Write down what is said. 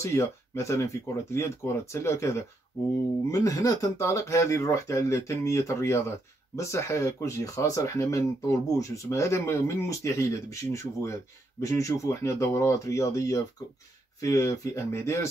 مثلا في كرة اليد، كرة السلة، كذا. ومن هنا تنطلق هذه الروح تاع تنمية الرياضات. بصح كل شيء خاسر، احنا ما نطولبوش، هذا من المستحيلات باش نشوفوا هذا، باش نشوفوا احنا دورات رياضية في المدارس.